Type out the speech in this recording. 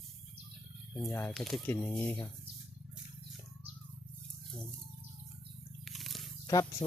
คุณยายก็จะกินอย่างนี้ครับ ครับ.